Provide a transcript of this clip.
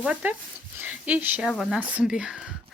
І ще вона собі.